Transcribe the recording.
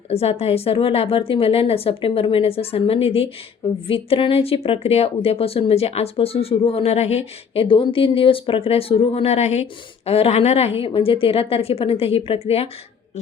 जात आहे. सर्व लाभार्थी महिलांना सप्टेंबर महिन्याचा सन्मान निधी वितरणाची प्रक्रिया उद्यापासून म्हणजे आजपासून सुरू होणार आहे. हे 2-3 दिवस प्रक्रिया सुरू होणार आहे, राहणार आहे. म्हणजे 13 तारखेपर्यंत ही प्रक्रिया.